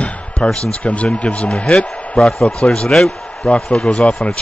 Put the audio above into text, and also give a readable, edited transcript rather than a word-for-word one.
Parsons comes in, gives him a hit. Brockville clears it out. Brockville goes off on a